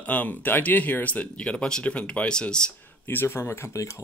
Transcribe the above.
The idea here is that you got a bunch of different devices. These are from a company called